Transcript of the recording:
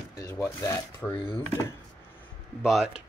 is what that proved. But